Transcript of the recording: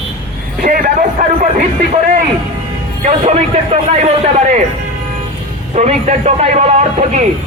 সেই ব্যবস্থার উপর ভিত্তি করেই কেউ শ্রমিকদের টোকাই বলতে পারে। শ্রমিকদের টোকাই বলা অর্থ কি?